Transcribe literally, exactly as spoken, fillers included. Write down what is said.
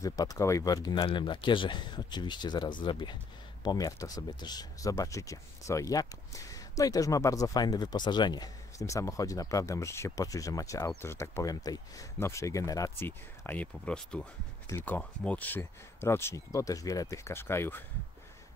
Wypadkowej w oryginalnym lakierze. Oczywiście zaraz zrobię pomiar, to sobie też zobaczycie co i jak. No i też ma bardzo fajne wyposażenie. W tym samochodzie naprawdę możecie się poczuć, że macie auto, że tak powiem, tej nowszej generacji, a nie po prostu tylko młodszy rocznik, bo też wiele tych Qashqaiów.